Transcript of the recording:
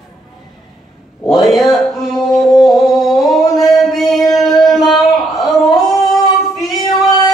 ويأمرون بالمعروف.